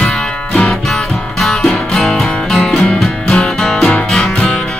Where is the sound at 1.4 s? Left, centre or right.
Centre.